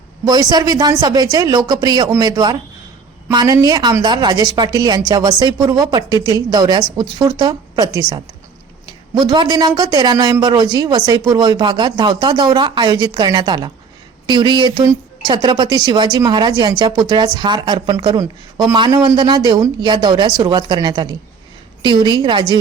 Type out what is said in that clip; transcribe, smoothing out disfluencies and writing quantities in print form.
बोईसर विधानसभेचे लोकप्रिय उमेदवार माननीय आमदार राजेश पाटील यांच्या वसई पूर्व पट्टीतील दौऱ्यास उत्स्फूर्त प्रतिसाद. बुधवार दिनांक 13 नोव्हेंबर रोजी वसई पूर्व विभागात धावता दौरा आयोजित करण्यात आला. टिवरी येथून छत्रपती शिवाजी महाराज यांच्या पुतळ्यास हार अर्पण करून व मानवंदना देऊन या दौऱ्यास सुरुवात करण्यात आली. टिवरी, राजीव.